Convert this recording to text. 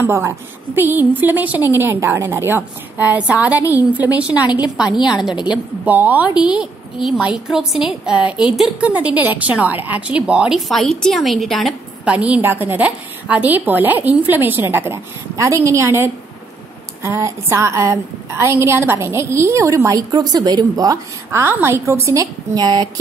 സംഭവങ്ങളാണ്. ഇപ്പൊ ഈ ഇൻഫ്ലമേഷൻ എങ്ങനെയാണ് ഉണ്ടാവണമെന്നറിയോ? സാധാരണ ഇൻഫ്ലമേഷൻ ആണെങ്കിലും പനിയാണെന്നുണ്ടെങ്കിലും ബോഡി ഈ മൈക്രോബ്സിനെ എതിർക്കുന്നതിന്റെ ലക്ഷണമാണ്. Actually body fight ചെയ്യാൻ വേണ്ടിയിട്ടാണ് പനി ഉണ്ടാക്കുന്നത്, അതേപോലെ ഇൻഫ്ലമേഷൻ ഉണ്ടാക്കുന്നത്. അതെങ്ങനെയാന്ന് പറഞ്ഞു കഴിഞ്ഞാൽ ഈ ഒരു മൈക്രോബ്സ് വരുമ്പോൾ ആ മൈക്രോബ്സിനെ